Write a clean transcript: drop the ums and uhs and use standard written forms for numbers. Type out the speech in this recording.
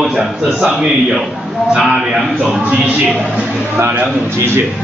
我讲这上面有哪两种机械？哪两种机械？